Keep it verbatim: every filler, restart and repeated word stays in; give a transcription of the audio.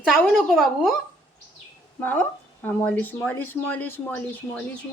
चावू नको बाबू माऊ. हा, Molisch Molisch Molisch Molisch Molisch.